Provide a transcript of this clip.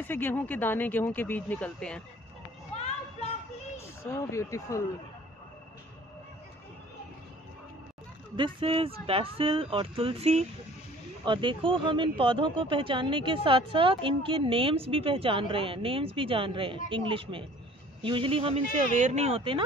से गेहूं के दाने, गेहूं के बीज निकलते हैं। So beautiful. This is basil और तुलसी। और देखो, हम इन पौधों को पहचानने के साथ साथ इनके नेम्स भी पहचान रहे हैं, नेम्स भी जान रहे हैं इंग्लिश में। यूजुअली हम इनसे अवेयर नहीं होते ना।